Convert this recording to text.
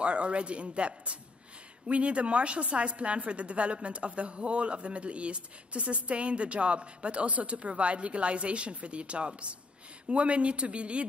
Are already in debt. We need a Marshall-sized plan for the development of the whole of the Middle East to sustain the job, but also to provide legalization for these jobs. Women need to be leaders.